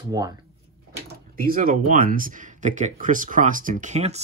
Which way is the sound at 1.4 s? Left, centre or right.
Right.